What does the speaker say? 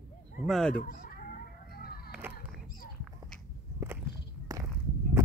هما هادو.